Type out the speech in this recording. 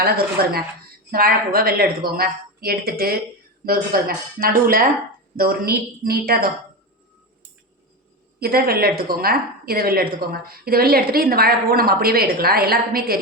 அழகு இருக்கு பாருங்க. இந்த வாழைப்பூவை வெளில எடுத்துக்கோங்க. எடுத்துட்டு இந்த இருக்கு பாருங்க, நடுவில் இந்த ஒரு நீட்டாக இதை வெளில எடுத்துக்கோங்க. இதை வெளில எடுத்துக்கோங்க. இதை வெளில எடுத்துகிட்டு இந்த வாழைப்பூவை நம்ம அப்படியே எடுக்கலாம். எல்லாருக்குமே தெரியும்.